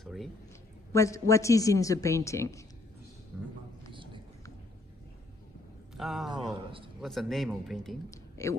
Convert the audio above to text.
Sorry? What is in the painting? Oh, what's the name of painting?